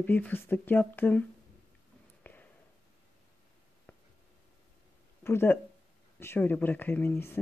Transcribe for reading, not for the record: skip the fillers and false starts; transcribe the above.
Bir fıstık yaptım. Burada şöyle bırakayım en iyisi.